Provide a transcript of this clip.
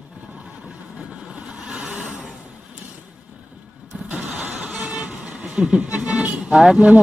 Ayat mo.